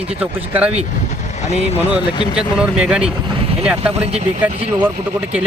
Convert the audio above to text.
यांची चौकशी करावी आणि लखीमचंद मनोहर मेघानी यांनी आतापर्यंत बेकायदेशीर व्यवहार कुठे कुठे केले.